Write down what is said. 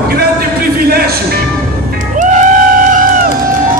Grande privilégio.